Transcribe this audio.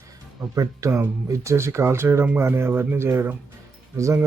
ఇచ్చేసి కాల్చేయడం కానీ అవన్నీ చేయడం నిజంగా.